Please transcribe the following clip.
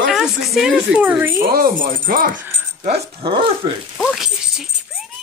Ask Santa for, Reese. Oh my gosh, that's perfect. Oh, can you shake it, baby?